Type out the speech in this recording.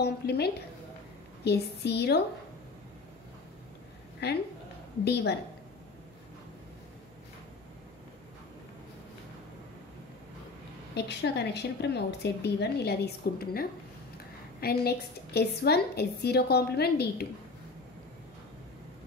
Complement S0 and D1. Extra connection from outside D1 ఇలా తీసుకుంటున్నా. And next S1 S0 complement D2.